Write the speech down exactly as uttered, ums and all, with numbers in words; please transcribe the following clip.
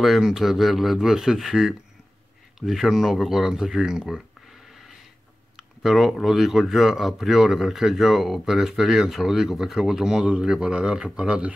Del due S C diciannove quarantacinque. Però lo dico già a priori, perché già per esperienza lo dico, perché ho avuto modo di riparare altri apparati.